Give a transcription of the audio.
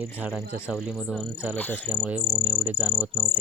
झाडांच्या सावलीमधून चालत असल्यामुळे ऊन एवढे जाणवत नव्हते.